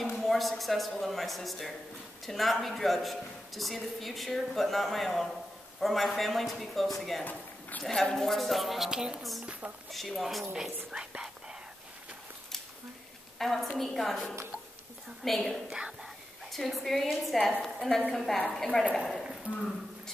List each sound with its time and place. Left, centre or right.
0.0 s a woman's voice: centre
8.9 s a woman's voice: centre
9.8 s a woman's voice: centre
10.5 s speech: centre
13.4 s a woman's voice: centre
15.7 s speech: centre
16.5 s a woman's voice: centre